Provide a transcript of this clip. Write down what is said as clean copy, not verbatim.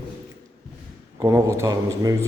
Qonaq otağımız mövcuddur.